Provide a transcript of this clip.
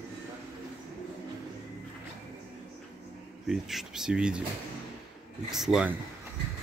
Видите, что все видели. X-Line.